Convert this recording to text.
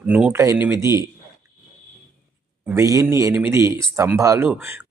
108 1008 స్తంభాలు.